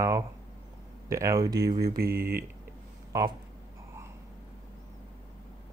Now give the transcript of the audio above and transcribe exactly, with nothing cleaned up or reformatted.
The L E D will be off.